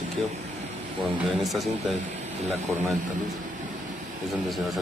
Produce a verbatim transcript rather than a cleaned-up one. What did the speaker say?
Chequeo. Por donde ven esta cinta es la corona del talud, es donde se va a hacer.